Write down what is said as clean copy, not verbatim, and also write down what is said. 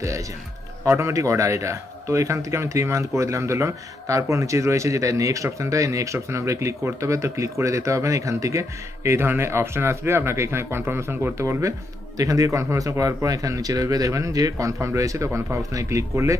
চাইছেন, automatic order এটা। তো এখান থেকে আমি 3 মান্থ করে দিলাম ধরলাম। তারপর নিচে রয়েছে যেটা নেক্সট অপশানটা, এই নেক্সট অপশানের উপরে ক্লিক করতে হবে। তো ক্লিক করে দিতে হবে, এখান থেকে এই ধরনের অপশান আসবে, আপনাকে এখানে কনফার্মেশন করতে বলবে। তো এখান থেকে কনফার্মেশন করার পর এখানে নিচে রয়েছে দেখবেন যে কনফার্ম রয়েছে। তো কনফার্ম অপশানে ক্লিক করলে।